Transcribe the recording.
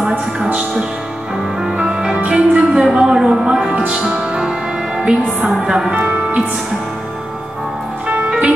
Saati kaçtır? Kendinde var olmak için beni senden itme.